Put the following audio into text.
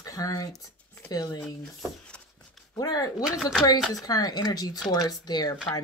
Current feelings. What is Aquarius' current energy towards their primary?